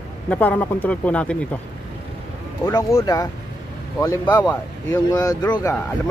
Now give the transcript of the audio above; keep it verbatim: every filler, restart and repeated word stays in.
Na para makontrol po natin ito? Unang-una, o halimbawa, yung uh, droga, alam.